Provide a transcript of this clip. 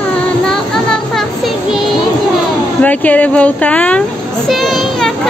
Não, eu não consegui, gente. Vai querer voltar? Sim, é.